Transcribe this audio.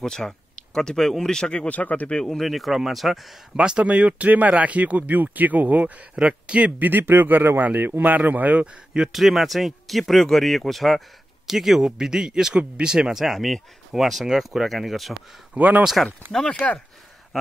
छ, कतिपय उम्रिसकेको छ, कतिपय उम्रिने क्रममा छ। वास्तवमा यो ट्रेमा राखिएको बिउ के को हो र के विधि प्रयोग गरेर उहाँले उमार्नुभयो, यो ट्रेमा चाहिँ के प्रयोग गरिएको छ, के के हो विधि, यसको विषयमा चाहिँ हामी उहाँसँग कुराकानी गर्छौँ। बुवा नमस्कार। नमस्कार।